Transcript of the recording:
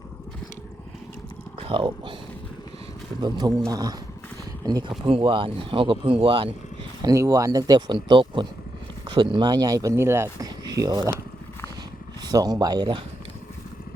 เขาไปเบิ่งทุ่งนา อันนี้เขาเพิ่งหว่าน เฮาก็เพิ่งหว่าน อันนี้หว่านตั้งแต่ฝนตกพุ้น ขึ้นมาใหญ่ปานนี้ละ เขียวละ สองใบละ